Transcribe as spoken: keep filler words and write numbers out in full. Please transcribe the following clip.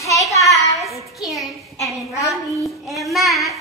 Hey guys, it's Kieran and Rodney and Matt.